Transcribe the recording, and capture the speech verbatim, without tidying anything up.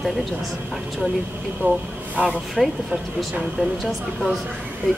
Intelligence. Actually, people are afraid of artificial intelligence because they